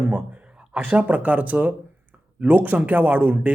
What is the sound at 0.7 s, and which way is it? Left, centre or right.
A man's voice, right.